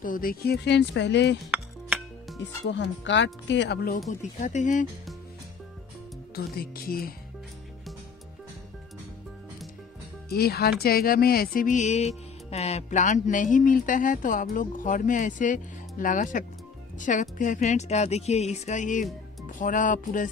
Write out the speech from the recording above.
तो देखिए फ्रेंड्स, पहले इसको हम काट के आप लोगों को दिखाते हैं। तो देखिए ये हर जगह में ऐसे भी ये प्लांट नहीं मिलता है, तो आप लोग घर में ऐसे लगा सकते हैं फ्रेंड्स। देखिए इसका ये भरा पूरा।